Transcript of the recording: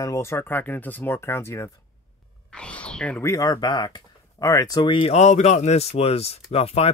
And we'll start cracking into some more Crown Zenith. And we are back. All right, so all we got in this was we got 5